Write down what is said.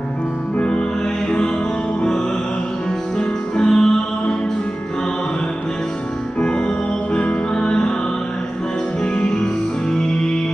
My humble world, you stepped down into darkness, opened my eyes, let me see.